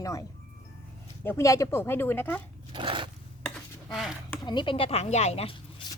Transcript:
หน่อย เดี๋ยวคุณยายจะปลูกให้ดูนะคะ อันนี้เป็นกระถางใหญ่นะ